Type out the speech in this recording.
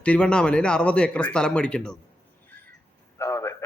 തിരുവണ്ണാമലയിൽ 60 acre സ്ഥലം മേടിക്കേണ്ടത്. അതെ.